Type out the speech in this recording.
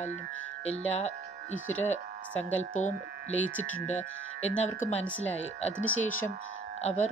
എല്ലാ ഈശ്വര സങ്കല്പവും ലയിച്ചിട്ടുണ്ട് എന്നവർക്ക് മനസ്സിലായി. അതിനുശേഷം അവർ.